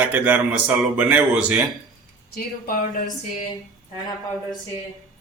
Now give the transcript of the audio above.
ચટાકેદાર મસાલો બનાવ્યો છે. જીરું પાવડર છે, ધાણા પાવડર છે.